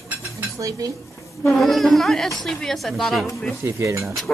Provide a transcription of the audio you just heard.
You sleepy? Not as sleepy as I thought I would be. Let me see if you ate enough.